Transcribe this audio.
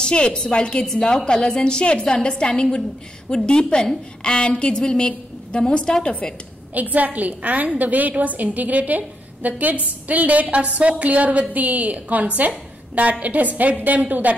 Shapes. While kids love colors and shapes, the understanding would deepen and kids will make the most out of it. Exactly. And the way it was integrated, the kids till date are so clear with the concept that it has helped them to that.